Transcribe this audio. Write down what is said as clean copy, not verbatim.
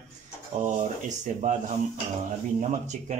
और इससे बाद हम अभी नमक चेक करें।